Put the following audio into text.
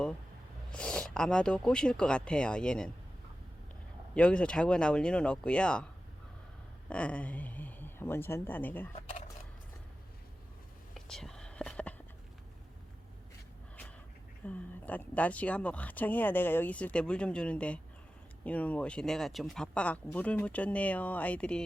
아마도 꽃일 것 같아요. 얘는 여기서 자구가 나올 리는 없고요. 아이, 한번 산다 내가. 그쵸. 날씨가 한번 화창해야 내가 여기 있을 때 물 좀 주는데, 이놈 무엇이 내가 좀 바빠갖고 물을 못 줬네요. 아이들이.